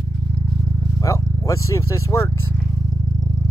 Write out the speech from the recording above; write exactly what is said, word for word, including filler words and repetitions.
Well, let's see if this works.